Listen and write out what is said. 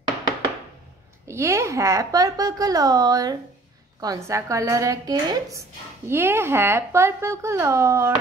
ये है purple colour. कौन सा कलर है किड्स? ये है पर्पल कलर।